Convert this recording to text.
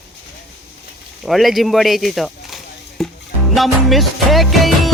ಒಳ್ಳೆ gym body ಐತಿತ್ತು. ನಮ್ಮ mistake.